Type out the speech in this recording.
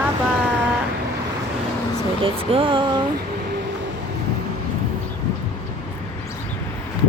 Haba. So, let's go.